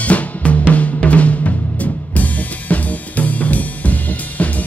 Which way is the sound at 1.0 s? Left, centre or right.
Left.